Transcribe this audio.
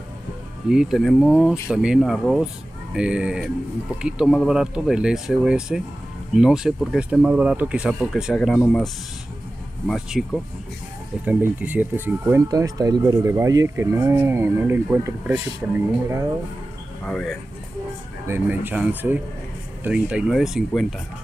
Y tenemos también arroz un poquito más barato del SOS. No sé por qué esté más barato, quizá porque sea grano más chico. Está en 27.50. Está el Verde Valle, que no le encuentro el precio por ningún lado. A ver, denme chance. 39.50.